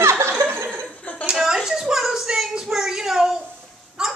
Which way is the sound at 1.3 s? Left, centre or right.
Centre.